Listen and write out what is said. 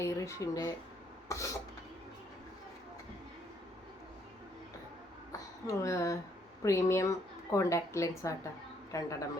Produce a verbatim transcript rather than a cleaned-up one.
ഐറിഷിന്റെ premium contact lens ആട്ടാ രണ്ടെണ്ണം.